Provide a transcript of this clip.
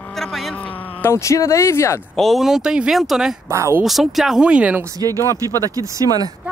Atrapalhando, filho. Então tira daí, viado. Ou não tem vento, né? Bah, ou são piá ruim, né? Não consegui erguer uma pipa daqui de cima, né?